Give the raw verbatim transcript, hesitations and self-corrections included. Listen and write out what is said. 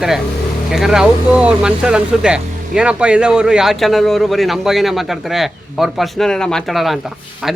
ಯಾಕಂದರೆ ಅವಕ್ಕೂ ಅವ್ರ ಮನಸ್ಸಲ್ಲಿ ಅನಿಸುತ್ತೆ, ಏನಪ್ಪ ಎಲ್ಲವರು ಯಾವ ಚಾನಲ್ ಅವರು ಬರೀ ನಮ್ಮ ಬಗ್ಗೆನೇ ಮಾತಾಡ್ತಾರೆ, ಅವ್ರ ಪರ್ಸ್ನಲ್ ಎಲ್ಲ ಮಾತಾಡಲ್ಲ ಅಂತ.